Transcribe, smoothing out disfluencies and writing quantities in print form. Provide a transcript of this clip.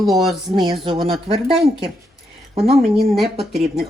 Знизу воно тверденьке, воно мені не потрібне.